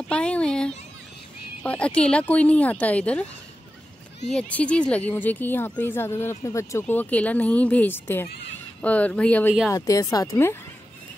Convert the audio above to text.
आए हुए हैं और अकेला कोई नहीं आता है इधर। ये अच्छी चीज़ लगी मुझे कि यहाँ पे ज़्यादातर अपने बच्चों को अकेला नहीं भेजते हैं और भैया भैया आते हैं साथ में।